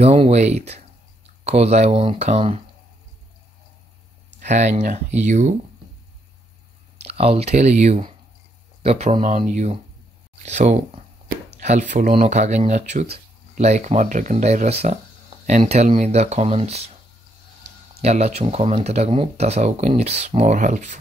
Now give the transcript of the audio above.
Don't wait, 'cause I won't come. 20ኛ you, I'll tell you, the pronoun you. So helpful ሆኖ ካገኛችሁት like ማድረግ እንዳይረሳ and tell me the comments። ያላችሁን comment ደግሞ ብታሳውቁኝ it's more helpful.